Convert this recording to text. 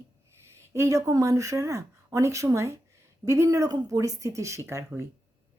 এই রকম মানুষরা না অনেক সময় বিভিন্ন রকম পরিস্থিতির শিকার হই।